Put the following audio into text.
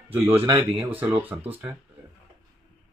जो योजनाएं दी हैं उससे लोग संतुष्ट हैं।